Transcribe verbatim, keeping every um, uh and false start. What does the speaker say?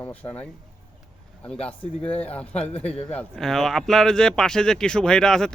সমস্যা নাই, আমি গাছটি দিকে আমার এইভাবে আছি। আহ, আপনার যে পাশে যে কৃষক ভাইরা আছে।